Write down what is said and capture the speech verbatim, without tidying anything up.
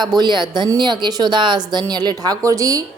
બોલ્યા, ધન્ય કેશોદાસ, ધન્ય. એટલે ઠાકોરજી.